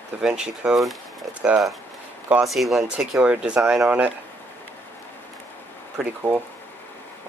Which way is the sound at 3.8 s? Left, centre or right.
Centre.